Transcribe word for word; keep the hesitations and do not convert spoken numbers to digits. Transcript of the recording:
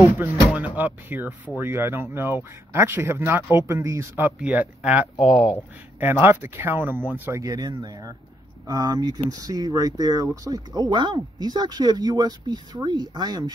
Open one up here for you. I don't know. I actually have not opened these up yet at all, and I'll have to count them once I get in there. Um, you can see right there, it looks like, oh wow, these actually have U S B three. I am